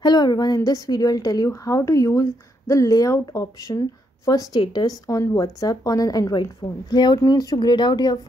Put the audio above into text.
Hello everyone, in this video I'll tell you how to use the layout option for status on WhatsApp on an Android phone. Layout means to grid out your